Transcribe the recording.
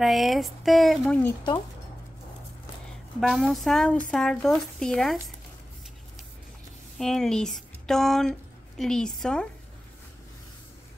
Para este moñito vamos a usar dos tiras en listón liso.